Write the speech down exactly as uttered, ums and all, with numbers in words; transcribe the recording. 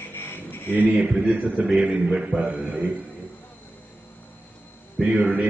ஏனைய பிரதேச சபைகளின் வேட்பாளர்களே, பெரியோர்களே.